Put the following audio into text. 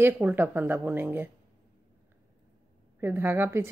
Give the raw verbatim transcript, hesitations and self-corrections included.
एक उल्टा फंदा बुनेंगे, फिर धागा पीछे।